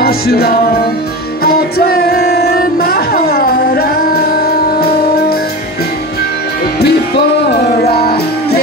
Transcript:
Too long. I'll turn my heart out before I.